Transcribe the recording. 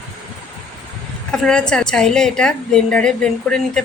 আপনারা চাইলে এটা ব্লেন্ডারে ব্লেন্ড করে নিতে।